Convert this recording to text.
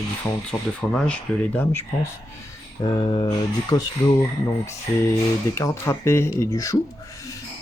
Différentes sortes de fromages, de l'édam je pense. Du coleslaw, donc c'est des carottes râpées et du chou.